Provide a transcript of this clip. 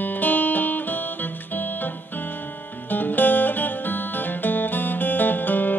(no speech)